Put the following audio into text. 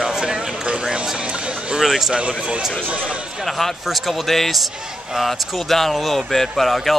Outfit and programs, and we're really excited, looking forward to it. It's got a hot first couple days. It's cooled down a little bit, but I've got a